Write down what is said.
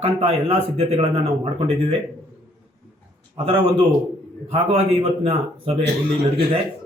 ಅಂತ ಎಲ್ಲ ಸಿದ್ಧತೆಗಳನ್ನು ನಾವು ಮಾಡಿಕೊಂಡಿದ್ದೀವಿ. ಅದರ ಒಂದು ಭಾಗವಾಗಿ ಇವತ್ತಿನ ಸಭೆ ಇಲ್ಲಿ ನಡೆದಿದೆ.